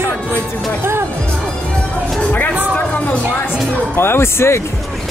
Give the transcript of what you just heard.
Way too much. I got stuck on those last two. Oh, that was sick.